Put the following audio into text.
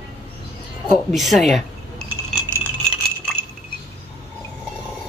Kok bisa ya?